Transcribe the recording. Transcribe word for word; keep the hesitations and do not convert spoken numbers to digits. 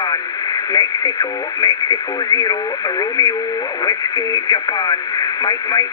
Mexico, Mexico zero, Romeo, Whiskey, Japan. Mike, Mike.